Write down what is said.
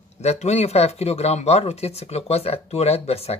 The 25 kilogram bar rotates clockwise at 2 rad per second.